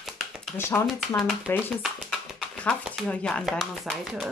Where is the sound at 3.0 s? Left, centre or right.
Centre.